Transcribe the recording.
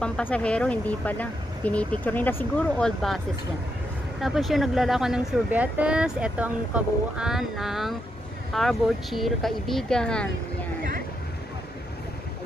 Pampasahero, hindi pala. Pinipicture nila siguro old buses yan. Tapos yung naglalako ng sorbetes, ito ang kabuuan ng Harbor Chill, kaibigan. Yan.